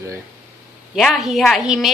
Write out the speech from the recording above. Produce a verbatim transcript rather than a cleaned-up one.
Today. Yeah, he had he made.